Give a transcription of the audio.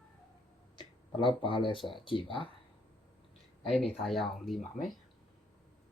ဘယ်လောက်ပါလဲဆိုတာကြည့်ပါ။အဲ့ဒီနေထားရအောင်လှီးပါမယ်။